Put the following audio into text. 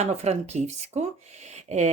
Івано-Франківську.